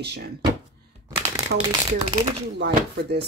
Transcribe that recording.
Holy Spirit, what would you like for this